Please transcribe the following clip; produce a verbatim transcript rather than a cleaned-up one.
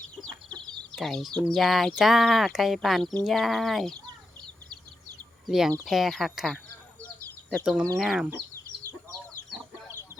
ไก่คุณยายจ้า ไก่บ้านคุณยาย เลี้ยงแพะคักค่ะ แต่ตัวงามๆ